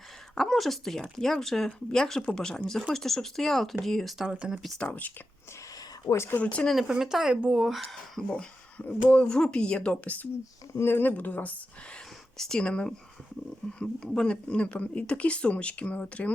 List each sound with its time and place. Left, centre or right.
0.3 s speech: centre
4.3 s speech: centre
4.8 s speech: left
6.1 s speech: left
6.3 s speech: left
6.7 s speech: centre
8.8 s speech: left
9.2 s speech: centre
10.8 s speech: left
11.2 s speech: left
12.4 s speech: centre